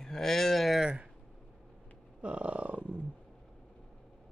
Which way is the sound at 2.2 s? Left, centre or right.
Right.